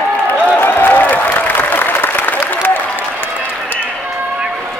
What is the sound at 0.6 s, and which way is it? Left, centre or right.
Applause, left.